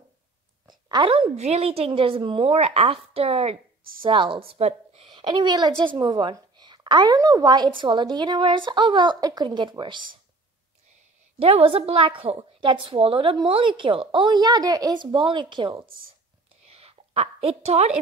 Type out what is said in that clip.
I don't really think there's more after cells, but anyway, let's just move on. I don't know why it swallowed the universe. Oh well, it couldn't get worse. There was a black hole that swallowed a molecule. Oh yeah, there is molecules. It thought it